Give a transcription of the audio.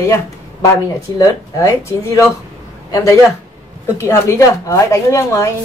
Thấy chưa? Bài mình lại 9 lớn. Đấy, 9 0. Em thấy chưa? Cực kỳ hợp lý chưa? Đấy, đánh liêng mà.